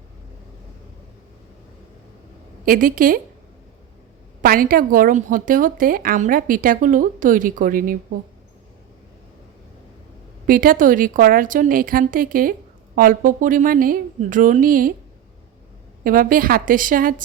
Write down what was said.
এদিকে পানিটা গরম হতে হতে আমরা পিঠাগুলো তৈরি করে নিব। পিঠা তৈরি করার জন্য এখান থেকে অল্প পরিমাণে ডো নিয়ে এভাবে হাতের সাহায্যে।